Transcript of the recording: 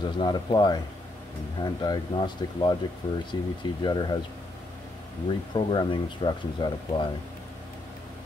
Does not apply. Enhanced diagnostic logic for CVT Jetter has reprogramming instructions that apply.